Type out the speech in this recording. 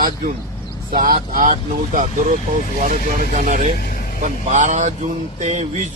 7 जून, 7, 8, 9, 10 दररोज पाऊस वाढत वाढत जाणार आहे. पण 12 जून ते 20.